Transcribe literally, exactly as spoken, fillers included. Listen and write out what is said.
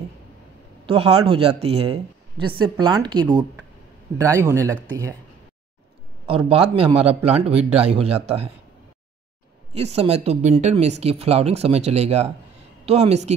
तो हार्ड हो जाती है, जिससे प्लांट की रूट ड्राई होने लगती है और बाद में हमारा प्लांट भी ड्राई हो जाता है। इस समय तो विंटर में इसकी फ्लावरिंग समय चलेगा, तो हम इसकी।